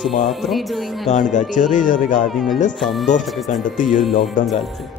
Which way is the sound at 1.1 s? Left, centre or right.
Left.